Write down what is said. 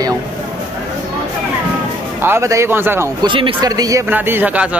हूँ। आप बताइए कौन सा खाऊं? कुछ ही मिक्स कर दीजिए, बना दीजिए झकास।